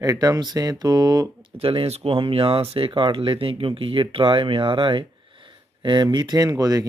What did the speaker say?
Atoms हैं। तो चलें इसको हम यहाँ से काट लेते हैं क्योंकि ये ट्राई में आ रहा है। मीथेन को देखें।